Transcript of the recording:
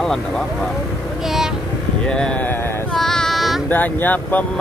Enggak apa-apa. Oke. Yes. Indahnya.